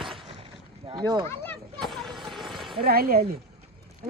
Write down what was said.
લ્યો. અરે હાલી હાલી.